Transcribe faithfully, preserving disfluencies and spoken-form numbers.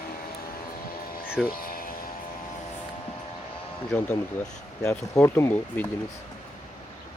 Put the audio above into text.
Şu contamız var. Ya hortum bu bildiğiniz.